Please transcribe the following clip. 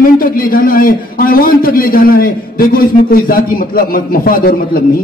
तक ले जाना है, ऐवान तक ले जाना है। देखो, इसमें कोई जाती मतलब मफाद और मतलब नहीं।